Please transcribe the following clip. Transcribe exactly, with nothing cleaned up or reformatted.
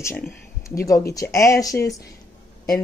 You go get your ashes. And